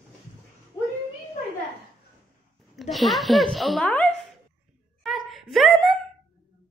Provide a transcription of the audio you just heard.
What do you mean by that? The hacker's alive? Venom?